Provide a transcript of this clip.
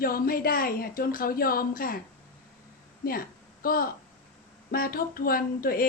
ยอมให้ได้ค่ะจนเขายอมค่ะ เนี่ยก็ มาทบทวนตัวเอง